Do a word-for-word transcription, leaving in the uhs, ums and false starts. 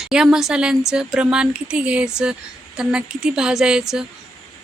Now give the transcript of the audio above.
या मसाल्यांचं प्रमाण किती घ्यायचं, त्यांना किती भाजायचं.